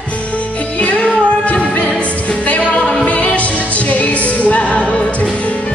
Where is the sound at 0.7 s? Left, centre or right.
Left.